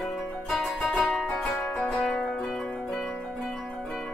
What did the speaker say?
(no speech)